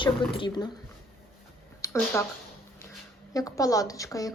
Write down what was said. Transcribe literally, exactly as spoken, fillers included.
Що потрібно. Ось так. Як палаточка, як.